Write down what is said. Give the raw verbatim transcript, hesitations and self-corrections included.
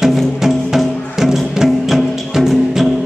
(no speech)